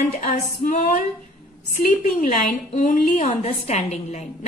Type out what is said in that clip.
And a small sleeping line only on the standing line.